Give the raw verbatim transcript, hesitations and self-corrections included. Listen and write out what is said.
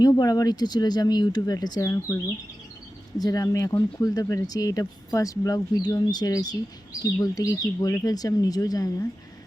আমিও বরাবর ইচ্ছে ছিল যে আমি ইউটিউবে একটা চ্যানেল খুলবো, যেটা আমি এখন খুলতে পেরেছি। এটা first blog video আমি ছেড়েছি। কি বলতে গিয়ে কী বলে ফেলছি আমি নিজেও জানি না।